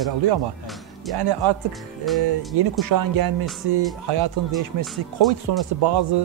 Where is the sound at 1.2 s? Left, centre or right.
Right.